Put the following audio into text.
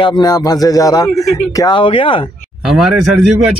अपने आप हंसे जा रहा, क्या हो गया हमारे सर जी को?